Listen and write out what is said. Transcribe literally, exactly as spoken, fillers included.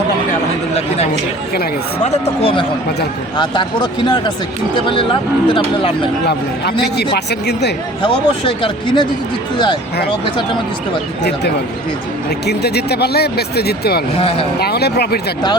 মোটামুটি আলহামদুলিল্লাহ কিনা গেছে। কেনা গেছে। বাজার তো কম এখন। বাজার কম। আর তারপরও কেনার কাছে কিনতে পারলে লাভ, কিনতে না পারলে লাভ নাই। লাভ নেই। আপনি কি পার্সেন্ট কিনতে? হ্যাঁ অবশ্যই, কারণ কিনে যদি জিততে যায় হ্যাঁ। তাহলে বেচার সময় জিততে পারবে। জিততে পারবে। জি জি। মানে কিনতে জিততে পারলে বেচতে জিততে পারবে, হ্যাঁ, হ্যাঁ। তাহলে প্রফিট থাকবে। তাহলে।